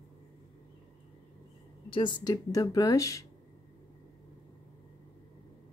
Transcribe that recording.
Just dip the brush.